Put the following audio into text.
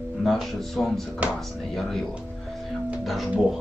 Наше сонце красне, Ярило. Дажбог.